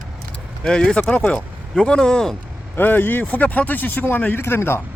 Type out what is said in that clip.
예, 여기서 끊었고요. 요거는 이 후벽 파우트시 시공하면 이렇게 됩니다.